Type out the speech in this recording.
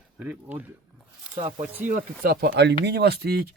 От цапа ціла, тут цапа алюмінієва стоїть.